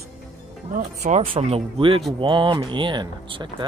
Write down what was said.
Not far from the Wigwam Inn. Check that.